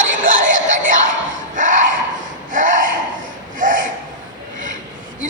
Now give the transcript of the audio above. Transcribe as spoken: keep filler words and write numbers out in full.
കാര്യങ്ങളും അറിയാൻ തന്നെയാ.